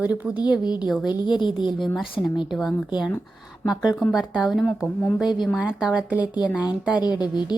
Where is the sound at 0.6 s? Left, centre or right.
Left.